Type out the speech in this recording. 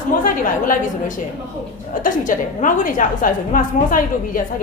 Small size တွေပါဝတ်လိုက်ပြီဆိုလို့ရှိရင်အသက်ရှူကျပ်တယ်။ညီမဝတ်နေကျဥစ္စာဆိုညီမ small size တို့ medium size။